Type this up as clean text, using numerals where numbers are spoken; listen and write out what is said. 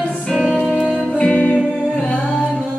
Ever I'm.